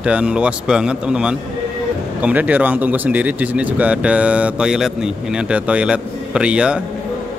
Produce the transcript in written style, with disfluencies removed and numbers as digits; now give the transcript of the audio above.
Dan luas banget teman-teman. Kemudian di ruang tunggu sendiri di sini juga ada toilet nih. Ini ada toilet pria.